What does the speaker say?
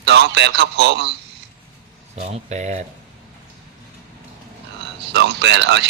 28ครับผม 28 28เอา